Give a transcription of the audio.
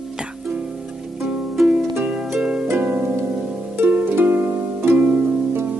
Da.